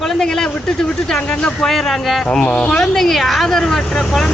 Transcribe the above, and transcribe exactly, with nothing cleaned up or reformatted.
குழந்தைங்களாம் விட்டுட்டு விட்டுட்டு அங்கங்கே போயிடுறாங்க. ஆமாம். குழந்தைங்க ஆதரவற்ற குழந்தை.